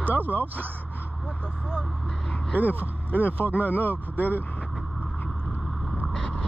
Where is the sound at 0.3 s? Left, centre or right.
Left.